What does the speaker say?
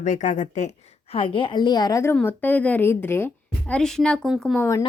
ಬೇಕಾಗತ್ತೆ. ಹಾಗೆ ಅಲ್ಲಿ ಯಾರಾದರೂ ಮುತ್ತೈದೆಯರಿದ್ದರೆ ಅರಿಶಿನ ಕುಂಕುಮವನ್ನು.